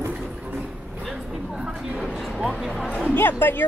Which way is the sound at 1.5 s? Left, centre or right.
Centre.